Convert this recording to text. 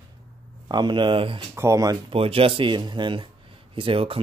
I'm gonna call my boy Jesse, and then he said he'll come.